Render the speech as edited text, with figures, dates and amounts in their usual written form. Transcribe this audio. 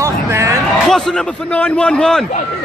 Off, man. What's the number for 911?